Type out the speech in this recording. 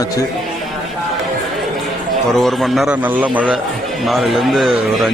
ஆச்சு. ஒரு மணி நேரம் நல்ல மழை. நாளையிலேருந்து ஒரு